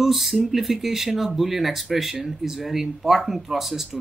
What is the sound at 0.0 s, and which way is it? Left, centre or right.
Speech, centre.